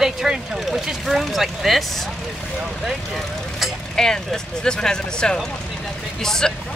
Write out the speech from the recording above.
They turn into witch's brooms like this. And this one hasn't been sewed. You